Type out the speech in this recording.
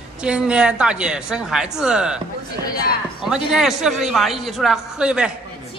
今天大姐生孩子，我们今天也设置一把，一起出来喝一杯。